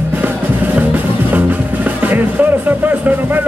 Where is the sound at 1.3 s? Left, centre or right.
Right.